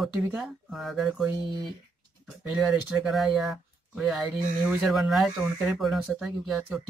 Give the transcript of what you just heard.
OTP का। अगर कोई पहली बार रजिस्टर कर रहा है या कोई ID new user बन रहा है तो उनके लिए प्रॉब्लम हो सकता है, क्योंकि आज OTP।